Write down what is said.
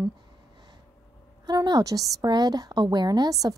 I don't know, just spread awareness of